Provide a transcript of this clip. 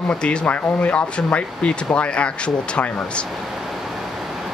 With these, my only option might be to buy actual timers.